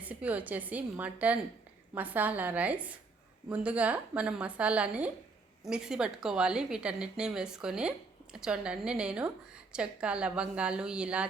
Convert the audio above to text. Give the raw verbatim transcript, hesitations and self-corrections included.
Recipe వచ్చేసి mutton masala rice. ముందుగా మనం మసాలాని మిక్సీ పట్టుకోవాలి. వీటన్నిటిని వేసుకొని చూడండి, అన్నీ నేను చెక్క, లవంగాలు, ఇలా.